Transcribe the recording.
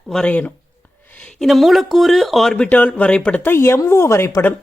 வரையணும். இந்த மூலக்கூறு ஆர்பிட்டால் வரைபடத்தை MO வரைபடம்.